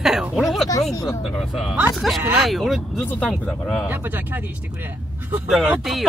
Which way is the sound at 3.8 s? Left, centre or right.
Right.